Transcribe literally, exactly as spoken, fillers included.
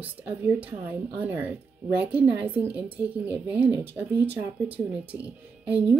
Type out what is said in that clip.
Of your time on earth, recognizing and taking advantage of each opportunity and